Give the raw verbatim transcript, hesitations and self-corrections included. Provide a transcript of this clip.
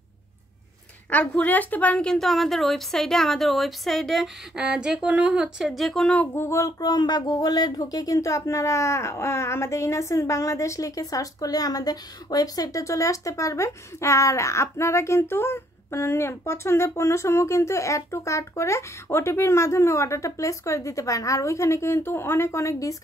আর ঘুরে আসতে পারেন কিন্তু আমাদের ওয়েবসাইটে। আমাদের ওয়েবসাইটে যে কোনো হচ্ছে যে কোনো গুগল ক্রোম বা গুগলে ঢুকে কিন্তু আপনারা আমাদের ইনোসেন্স বাংলাদেশ লিখে সার্চ করলে আমাদের ওয়েবসাইটটা চলে আসতে পারবে। আর আপনারা কিন্তু পছন্দের পণ্যসমূহ কিন্তু add to cart করে ওটিপির মাধ্যমে অর্ডারটা প্লেস করে দিতে পারেন। আর ওইখানে কিন্তু অনেক অনেক ডিসকাউন্ট।